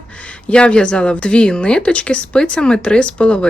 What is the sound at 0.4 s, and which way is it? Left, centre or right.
A woman's voice, centre.